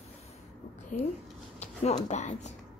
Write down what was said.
Okay, not bad.